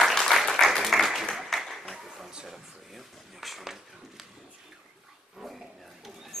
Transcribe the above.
Let me get your microphone set up for you. Make sure you're comfortable. Okay, now you can.